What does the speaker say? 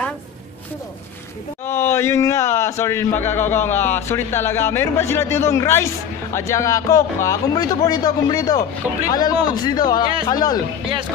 So, yun nga, sorry mga kagokong, sulit talaga. Meron pa sila dito ng rice at saka coke. Kumpleto po dito, kumpleto. Halal Kumpleto po. Foods dito, Yes. Halal. Yes.